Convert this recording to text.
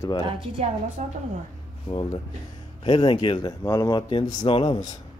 Bari. Kecha sotilgan. Bo'ldi. Qayerdan keldi? Ma'lumotni endi sizdan olamiz.